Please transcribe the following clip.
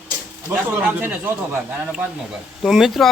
400 ગ્રામ છે ને ચોથો ભાગ, આનો પાંચમો ભાગ. તો મિત્રો.